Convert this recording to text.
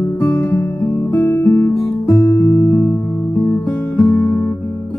(no speech)